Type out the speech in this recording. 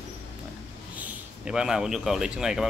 Nếu bác nào có nhu cầu lấy chiếc này các bác.